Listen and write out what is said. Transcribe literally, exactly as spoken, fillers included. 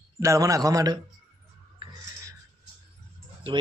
દાળમાં નાખવા માટે. તો ભાઈ.